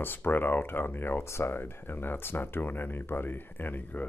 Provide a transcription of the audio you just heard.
Spread out on the outside, and that's not doing anybody any good.